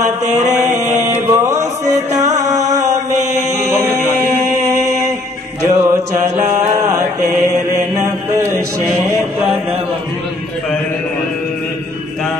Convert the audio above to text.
तेरे बोस्ता में, जो चला तेरे नक्शे कदम पर।